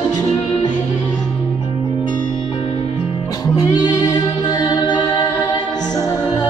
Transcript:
In the ranks.